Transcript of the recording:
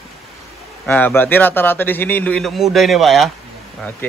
Nah, berarti rata-rata di sini induk-induk muda ini Pak ya. Oke.